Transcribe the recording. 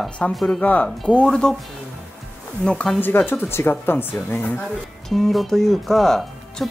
サンプルがゴールドの感じがちょっと違ったんですよね。金色というか、ちょっ